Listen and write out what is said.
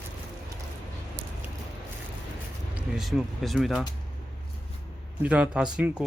예, 심어 보겠습니다. 이따 다 심고.